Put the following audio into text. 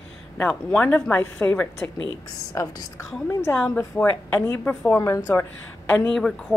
Now, one of my favorite techniques of just calming down before any performance or any